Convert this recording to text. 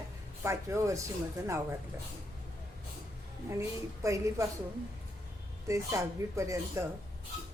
पाचव्या वर्षी माझं नाव घातलं आणि पहिलीपासून ते सहावीपर्यंत.